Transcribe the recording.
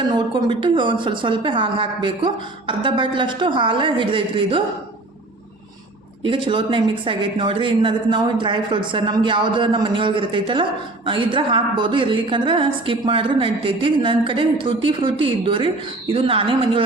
ನೋಡ್ಕೊಂಡ್ಬಿಟ್ಟು ಒಂದು ಸ್ವಲ್ಪ ಸ್ವಲ್ಪ ಹಾಲು ಹಾಕಬೇಕು. ಅರ್ಧ ಬಟ್ಲಷ್ಟು ಹಾಲು ಹಿಡ್ದೈತ್ರಿ ಇದು. ಈಗ ಚಲೋತ್ನಾಗ ಮಿಕ್ಸ್ ಆಗೈತೆ ನೋಡ್ರಿ. ಇನ್ನು ಅದಕ್ಕೆ ನಾವು ಡ್ರೈ ಫ್ರೂಟ್ಸ್ ನಮ್ಗೆ ಯಾವ್ದು ನಮ್ಮ ಮನೆಯೊಳಗೆ ಇರ್ತೈತಲ್ಲ, ಇದ್ರೆ ಹಾಕ್ಬೋದು, ಇರ್ಲಿಕ್ಕಂದ್ರೆ ಸ್ಕಿಪ್ ಮಾಡಿದ್ರೆ ನಡಿತೈತಿ. ನನ್ನ ಕಡೆ ಟೂಟಿ ಫ್ರೂಟಿ ಇದ್ದು ರೀ, ಇದು ನಾನೇ ಮನೆಯೊಳಗೆ.